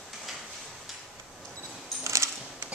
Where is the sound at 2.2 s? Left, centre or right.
Right.